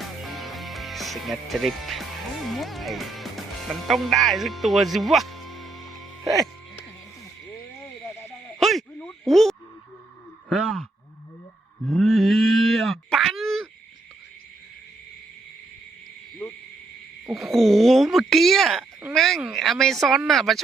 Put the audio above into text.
สงัดจริบ ไอ้ มันต้องได้สักตัวสิวะ เฮ้ย เฮ้ยโอ้ ปัน โอ้โห เมื่อกี้อะแม่งอเมซอนอะปลา